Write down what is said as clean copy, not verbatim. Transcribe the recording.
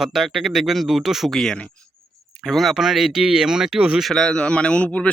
ছত্রাকটাকে দেখবেন দ্রুত শুকিয়ে আনে। এবং আপনার এটি এমন একটি ওষুধ, সেটা মানে অনুপ্রবেশ।